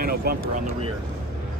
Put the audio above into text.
Bumper on the rear.